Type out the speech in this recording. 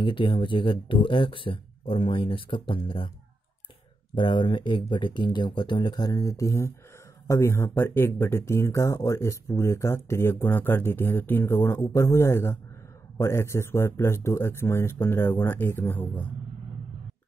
तो यहाँ बचेगा 2x और माइनस का 15 बराबर में 1/3 ज्यों का त्यों लिखा रहने देती हैं। अब यहाँ पर 1/3 का और इस पूरे का तिर्यक गुणा कर देते हैं तो 3 का गुणा ऊपर हो जाएगा और x square plus 2x minus 15 का गुणा 1 में होगा।